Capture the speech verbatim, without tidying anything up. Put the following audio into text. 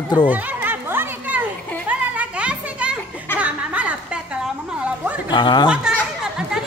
Otro. La bórica, para la clásica, la mamá la peca, la mamá la bórica. Ajá.